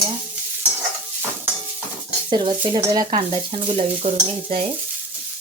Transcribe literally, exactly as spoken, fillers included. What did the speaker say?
सर्वात पहिले आपल्याला कांदा छान गुलाबी करून घ्यायचा आहे.